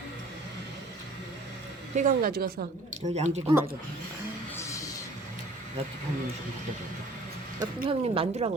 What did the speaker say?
회관 가져가서 저 양집 어머. 하나도 옆집 할머니 좀 갖다 줘. 옆집 형님 만두랑.